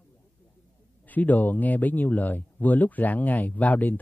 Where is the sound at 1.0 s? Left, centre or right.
Left.